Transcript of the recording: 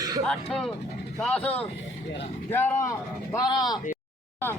8, 10, 11, 12।